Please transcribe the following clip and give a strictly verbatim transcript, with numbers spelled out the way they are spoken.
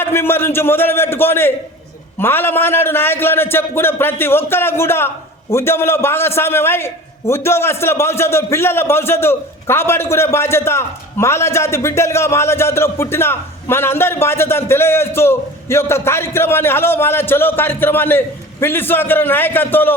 Member నుంచి మొదలు పెట్టుకొని మాల మహానాడు నాయకులని చెప్పుకునే ప్రతి ఒక్కరికి కూడా ఉద్యమంలో భాగస్వామ్యమై ఉద్యోగస్తుల భవిష్యత్తు, పిల్లల భవిష్యత్తు కాపాడుకునే బాధ్యత మాల జాతి బిడ్డలుగా మాల జాతిలో పుట్టిన మన అందరి బాధ్యతను తెలియజేస్తూ ఈ యొక్క కార్యక్రమాన్ని హలో మాల చలో కార్యక్రమాన్ని పిల్లి సుధాకర్ నాయకత్వంలో.